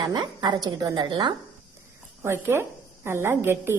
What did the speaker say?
நம்ம அரைச்சிக்கிட்டு வந்துடலாம். ஓகே, நல்லா கெட்டி.